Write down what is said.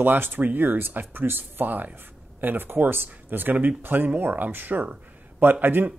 The last 3 years, I've produced 5. And of course, there's going to be plenty more, I'm sure. But I didn't